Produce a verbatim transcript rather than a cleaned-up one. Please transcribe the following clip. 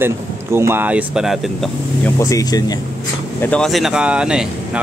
Kung maayos pa natin to, yung position niya. Ito kasi naka ano eh, naka